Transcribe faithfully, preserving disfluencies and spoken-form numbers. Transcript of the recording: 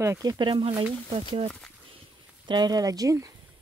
Por aquí esperamos a la Gina, por aquí va a traerle a la Gina.